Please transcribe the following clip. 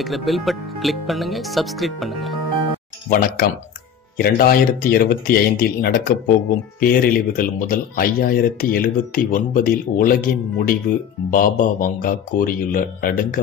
இருக்கிற bell button click பண்ணுங்க, subscribe பண்ணுங்க. வணக்கம். 2025இல் நடக்கப் போகும் பேரழிவுகள் முதல் 5079இல் உலகின் முடிவு பாபா வங்கா கூறியுள்ள நடுங்க.